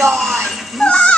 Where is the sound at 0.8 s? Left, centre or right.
Left.